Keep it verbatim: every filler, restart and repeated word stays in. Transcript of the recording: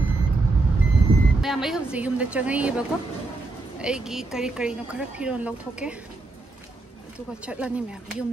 ꯃꯌꯥꯝ ꯑꯩ ꯍꯧꯖꯤꯛ ꯌꯨꯝꯗ ꯆꯪꯉꯛꯏꯕꯀꯣ। ꯑꯩꯒꯤ ꯀꯔꯤ ꯀꯔꯤꯅꯣ ꯈꯔ ꯐꯤꯔꯣꯜ ꯂꯧꯊꯣꯛꯀꯦ, ꯑꯗꯨꯒ ꯆꯠꯂꯅꯤ ꯃꯌꯥꯝ ꯌꯨꯝ।